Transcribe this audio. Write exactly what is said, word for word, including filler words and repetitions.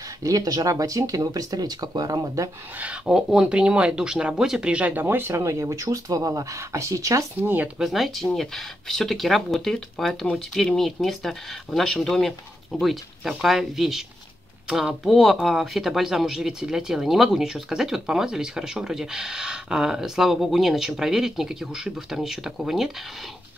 Лето, жара, ботинки, ну вы представляете, какой аромат, да? Он принимает душ на работе, приезжает домой, все равно я его чувствовала. А сейчас нет, вы знаете, нет. Все-таки работает, поэтому теперь имеет место в нашем доме быть такая вещь. По фитобальзаму живицы для тела не могу ничего сказать, вот помазались, хорошо вроде, слава богу, не на чем проверить, никаких ушибов там, ничего такого нет.